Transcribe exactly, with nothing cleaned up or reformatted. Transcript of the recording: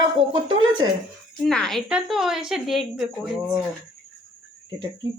করতে বলেছে? না, এটা তো এসে দেখবে করেছে। ও, এটা কি?